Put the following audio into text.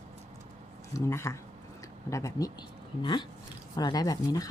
นี่นะคะ เราได้แบบนี้เห็นนะพอเราได้แบบนี้นะคะ